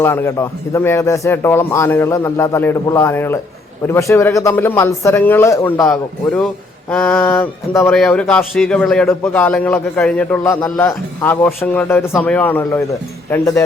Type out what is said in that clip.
കേട്ടോ. ഇതും ഏകദേശം 8ഓളം ആനകൾ, നല്ല തലയെടുപ്പുള്ള ആനകൾ. ഒരുപക്ഷെ ഇവരൊക്കെ തമ്മിൽ മത്സരങ്ങൾ ഉണ്ടാകും. ഒരു എന്താ പറയുക, ഒരു കാർഷിക വിളയെടുപ്പ് കാലങ്ങളൊക്കെ കഴിഞ്ഞിട്ടുള്ള നല്ല ആഘോഷങ്ങളുടെ ഒരു സമയമാണല്ലോ ഇത്. രണ്ട്.